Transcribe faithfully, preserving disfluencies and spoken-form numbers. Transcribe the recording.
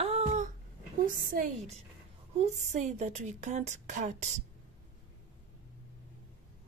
Ah, who said? Who said that we can't cut?